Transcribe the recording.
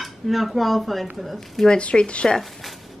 Not qualified for this. You went straight to chef.